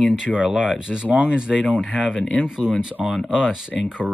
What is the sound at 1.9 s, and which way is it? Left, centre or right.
Speech, centre.